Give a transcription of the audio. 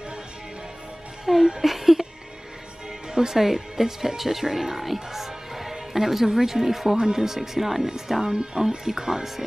Hey. Also, this picture is really nice. And it was originally 469 and it's down, oh, you can't see.